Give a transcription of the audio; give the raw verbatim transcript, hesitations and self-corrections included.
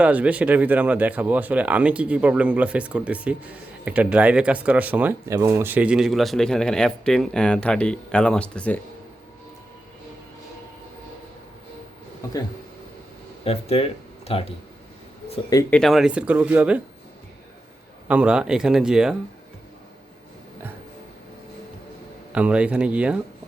আসবে সেটার ভিতরে আমরা দেখাবো আসলে আমি কি কি প্রবলেমগুলো ফেস করতেছি একটা ড্রাইভে কাজ করার সময়, এবং সেই জিনিসগুলো আসলে এখানে দেখেন F ten thirty alarm আসতেছে। ওকে, F ten thirty. So এই এটা আমরা রিসেট করবো কীভাবে? আমরা এখানে গিয়া আমরা এখানে গিয়া।